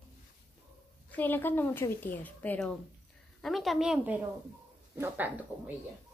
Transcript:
Sí, le encanta mucho BTS, pero a mí también, pero no tanto como ella.